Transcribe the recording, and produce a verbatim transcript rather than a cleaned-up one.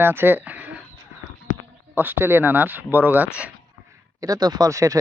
আছে অস্ট্রেলিয়ান আনার বড় গাছ, এটা তো ফল সেট হয়ে।